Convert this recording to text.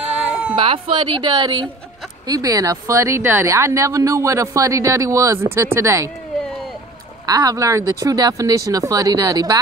Bye, fuddy-duddy. He being a fuddy-duddy. I never knew what a fuddy-duddy was until today. I have learned the true definition of fuddy-duddy. Bye.